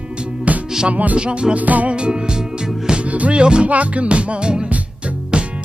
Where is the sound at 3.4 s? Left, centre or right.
Right.